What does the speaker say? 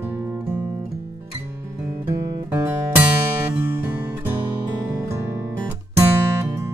(no speech)